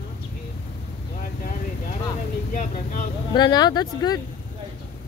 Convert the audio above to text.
Brown out, that's good.